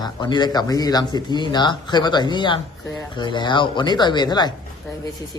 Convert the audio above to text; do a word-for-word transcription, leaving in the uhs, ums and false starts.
วันนี้ได้กลับมาที่รังสิตที่นี่นะเคยมาต่อยที่นี่ยัง เคยครับ เคยแล้ว วันนี้ต่อยเวทเท่าไหร่ ไปเวที